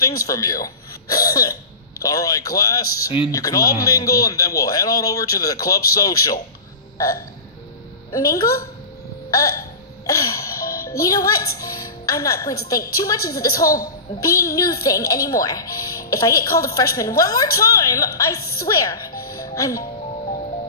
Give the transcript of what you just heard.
Things from you. All right, class. You can all mingle and then we'll head on over to the club social. Mingle? You know what? I'm not going to think too much into this whole being new thing anymore. If I get called a freshman one more time, I swear, I'm